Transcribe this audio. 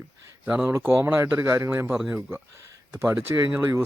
ഇതാണ് നമ്മൾ കോമൺ ആയിട്ടൊരു കാര്യങ്ങൾ ഞാൻ പറഞ്ഞു വെക്കുക. ഇത് പഠിച്ചു കഴിഞ്ഞുള്ള യൂസ്.